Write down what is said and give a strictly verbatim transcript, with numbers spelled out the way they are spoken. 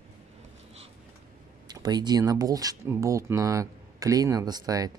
По идее, на болт, болт на клей надо ставить.